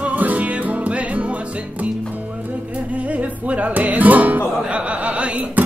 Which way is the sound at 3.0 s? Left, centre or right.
Right.